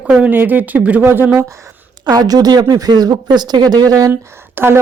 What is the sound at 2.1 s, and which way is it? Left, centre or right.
A woman's voice, right.